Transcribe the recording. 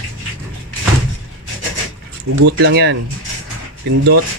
Hugot lang yan. Pindot.